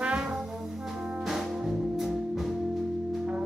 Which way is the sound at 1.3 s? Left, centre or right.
Centre.